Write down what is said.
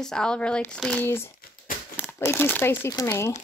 Oliver likes these. Way too spicy for me.